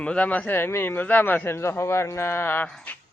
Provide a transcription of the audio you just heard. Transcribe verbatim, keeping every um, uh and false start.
મજામાં છે? એમ મજામાં છે. જો સવારના.